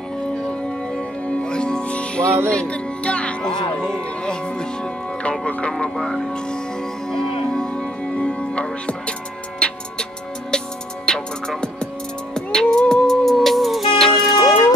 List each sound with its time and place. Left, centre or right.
1.2 s music: centre
6.0 s speech: centre
7.1 s music: centre
11.1 s music: centre